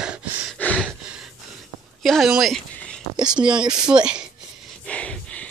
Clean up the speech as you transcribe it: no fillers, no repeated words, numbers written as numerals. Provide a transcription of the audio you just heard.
Yo, Hagen, wait. You got something on your foot.